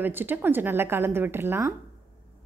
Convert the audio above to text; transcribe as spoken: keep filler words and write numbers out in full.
வச்சுட்டு கொஞ்சம் நல்லா கலந்து விட்டுடலாம்.